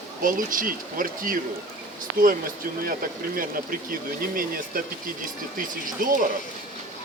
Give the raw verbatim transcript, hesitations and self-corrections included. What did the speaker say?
Получить квартиру стоимостью, ну, я так примерно прикидываю, не менее ста пятидесяти тысяч долларов.